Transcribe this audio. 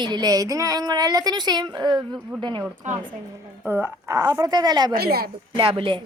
ഇല്ലേ? ഇതിന് ഞങ്ങൾ എല്ലാത്തിനും സെയിം ഫുഡ് തന്നെ കൊടുക്കും. അപ്പുറത്തേതാ ലാബ്? ലാബ് അല്ലേ?